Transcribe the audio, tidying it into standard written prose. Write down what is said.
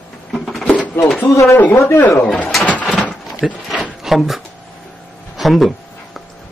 なんか潰されるの決まってるやろ。え、半分。半分。